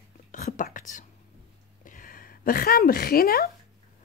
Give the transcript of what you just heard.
Gepakt. We gaan beginnen.